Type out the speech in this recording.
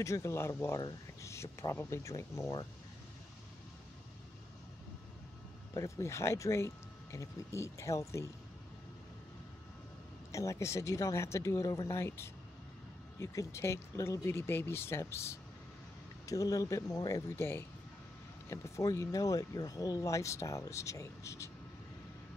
Drink a lot of water. I should probably drink more. But if we hydrate and if we eat healthy, and like I said, you don't have to do it overnight. You can take little bitty baby steps. Do a little bit more every day. And before you know it, your whole lifestyle has changed.